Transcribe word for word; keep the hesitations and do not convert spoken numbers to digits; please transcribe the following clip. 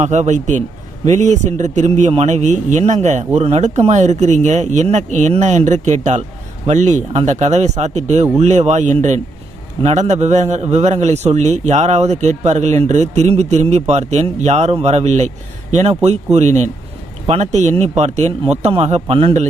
வைத்தேன். வெளியே சென்று திரும்பிய மனைவி, என்னங்க ஒரு நடுக்கமா இருக்கிறீங்க, என்ன என்ன என்று கேட்டாள். வள்ளி, அந்த கதவை சாத்திட்டு உள்ளே வா என்றேன். நடந்த விவரங்கள் விவரங்களை சொல்லி யாராவது கேட்பார்கள் என்று திரும்பி திரும்பி பார்த்தேன். யாரும் வரவில்லை என பொய் கூறினேன். பணத்தை எண்ணி பார்த்தேன். மொத்தமாக பன்னெண்டு.